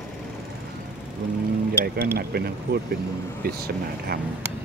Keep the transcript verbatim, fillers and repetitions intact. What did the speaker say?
ลุงใหญ่ก็หนักเป็นทางพูดเป็นปริศนาธรรม